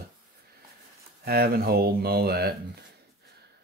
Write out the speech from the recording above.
Have and hold and all that. And